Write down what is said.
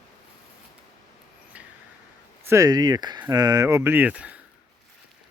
Цей рік обліт.